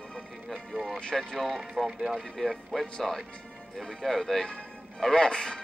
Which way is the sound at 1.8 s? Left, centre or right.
Centre.